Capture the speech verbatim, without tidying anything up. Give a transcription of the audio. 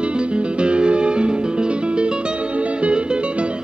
(no speech)